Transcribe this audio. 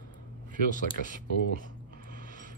Feels like a spool.